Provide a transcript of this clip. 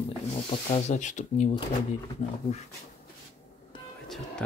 Его показать, чтобы не выходить наружу. Давайте вот так.